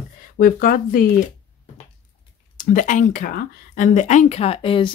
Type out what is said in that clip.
We've got the anchor, and the anchor is